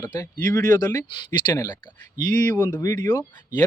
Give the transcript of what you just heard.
ಈ ವಿಡಿಯೋದಲ್ಲಿ ಇಷ್ಟೇನೆ ಲೆಕ್ಕ. ಈ ಒಂದು ವಿಡಿಯೋ.